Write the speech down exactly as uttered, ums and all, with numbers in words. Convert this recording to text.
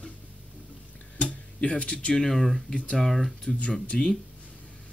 You have to tune your guitar to drop D.